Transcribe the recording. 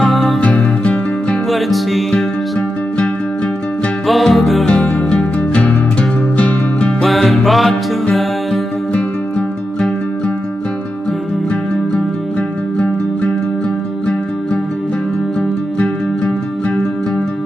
What it seems vulgar when brought to light.